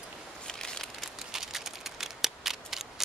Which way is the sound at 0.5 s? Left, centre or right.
Centre.